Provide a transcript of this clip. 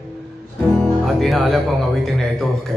At inaalam ko ang awitin na ito kay